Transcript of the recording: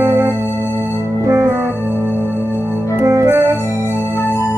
(no speech)